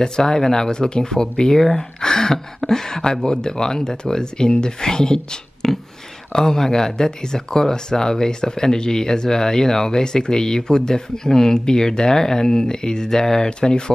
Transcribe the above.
That's why when I was looking for beer, I bought the one that was in the fridge. Oh my god, that is a colossal waste of energy as well. You know, basically you put the beer there and it's there 24